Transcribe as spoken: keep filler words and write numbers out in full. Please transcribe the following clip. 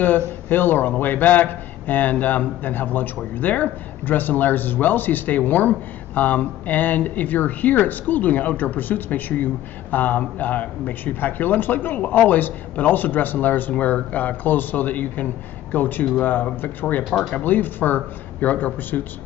Hill or on the way back, and um, then have lunch while you're there. Dress in layers as well so you stay warm. Um, and if you're here at school doing outdoor pursuits, make sure you um, uh, make sure you pack your lunch like no always, but also dress in layers and wear uh, clothes so that you can go to uh, Victoria Park, I believe, for your outdoor pursuits.